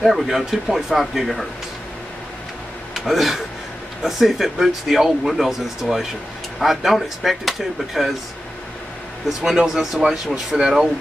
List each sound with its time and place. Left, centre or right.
0.0 s speech: centre
2.9 s speech: centre
9.4 s speech: centre